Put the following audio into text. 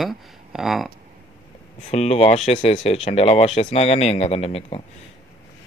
Full wash చేసేసేయచ్చు అండి. ఎలా wash చేసినా కానీ ఏం కదండి మీకు.